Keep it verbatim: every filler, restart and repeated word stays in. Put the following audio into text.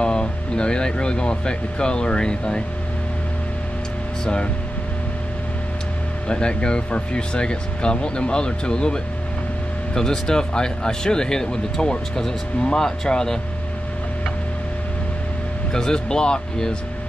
Uh, you know, it ain't really gonna affect the color or anything. So let that go for a few seconds, 'cause I want them other two a little bit, 'cause this stuff, I, I should have hit it with the torch, 'cause it might try to, 'cause this block is